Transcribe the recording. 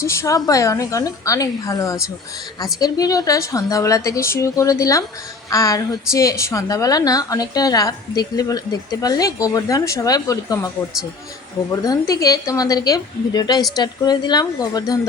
সবাই অনেক অনেক অনেক ভালো আছো। আজকের ভিডিওটা সন্ধ্যাবেলা থেকে শুরু করে দিলাম। আর হচ্ছে সন্ধ্যাবেলা না, অনেকটা রাত। দেখতে পারলে গোবর্ধন সবাই পরিক্রমা করছে। গোবর্ধন থেকে তোমাদেরকে ভিডিওটা স্টার্ট করে দিলাম। গোবর্ধন।